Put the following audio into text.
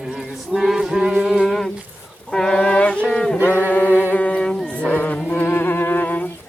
Служить кожен день землі.